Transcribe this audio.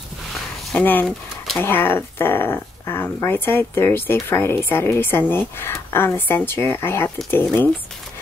And then I have the right side, Thursday, Friday, Saturday, Sunday. On the center, I have the dailies.